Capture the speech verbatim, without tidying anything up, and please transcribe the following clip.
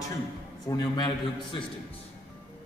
Two for pneumatic hook systems.